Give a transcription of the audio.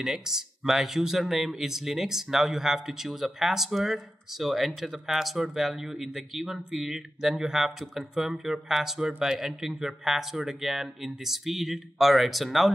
Linux. My username is Linux. Now you have to choose a password. So enter the password value in the given field. Then you have to confirm your password by entering your password again in this field. Alright, so now